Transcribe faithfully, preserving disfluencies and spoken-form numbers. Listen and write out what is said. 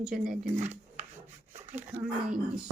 Düşüncelerini. Bakalım neymiş.